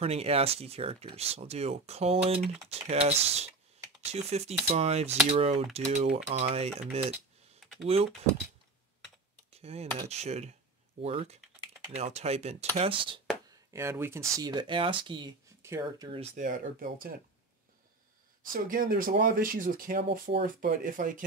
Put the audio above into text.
Printing ASCII characters. I'll do colon test 255 0 do I emit loop. Okay, and that should work. Now type in test, and we can see the ASCII characters that are built in. So again, there's a lot of issues with Camelforth, but if I